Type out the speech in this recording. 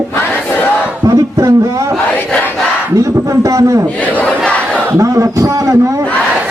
పవిత్రంగా నిలుపుకుంటాను. నా లక్ష్యాలను.